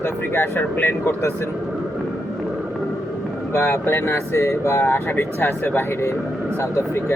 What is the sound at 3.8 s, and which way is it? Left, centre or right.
Speech, left.